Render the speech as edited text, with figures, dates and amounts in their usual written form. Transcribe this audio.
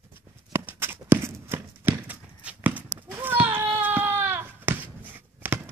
Whoa!